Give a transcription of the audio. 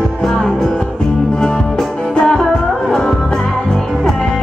I've seen so many.